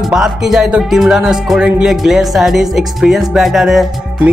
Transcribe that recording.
बात की जाए तो team run scoring के लिए glace Harris experience batter है।